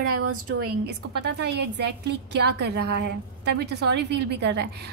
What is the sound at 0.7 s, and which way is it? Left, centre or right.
A woman's voice, right.